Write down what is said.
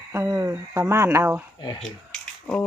เออ ประมาณเอา เออ โอ้